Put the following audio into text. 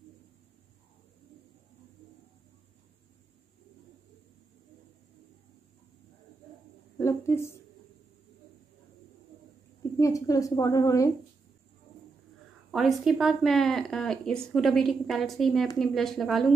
Look this, कितनी अच्छी तरह से बॉर्डर हो रहे हैं। और इसके बाद मैं इस हुडा ब्यूटी के पैलेट से ही मैं अपनी ब्लश लगा लूँगी।